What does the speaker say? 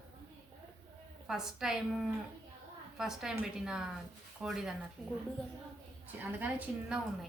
First time పెట్టిన కోడిది అన్నట్లు, అందుకని చిన్నగా ఉన్నాయి.